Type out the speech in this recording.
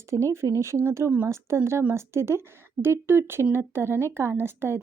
Finishing ಅಂತೂ ಮಸ್ತ್ ಅಂದ್ರೆ ಮಸ್ತ್ ಇದೆ, ದಿಟ್ಟು ಚಿನ್ನದ ಥರನೇ ಕಾಣಿಸ್ತಾ ಇದೆ.